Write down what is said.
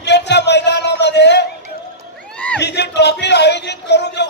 क्रिकेटच्या मैदानामध्ये ही जी ट्रॉफी आयोजित करून जो.